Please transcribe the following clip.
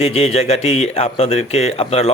যে জায়গাটি আপনারা।